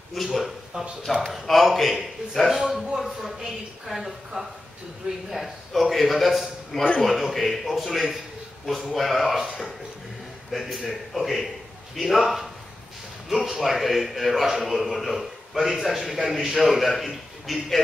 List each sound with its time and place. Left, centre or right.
0.1 s speech: centre
0.7 s a man's voice: centre
1.4 s a man's voice: centre
10.5 s a man's voice: centre